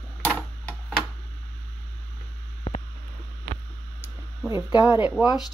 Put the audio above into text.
We've got it washed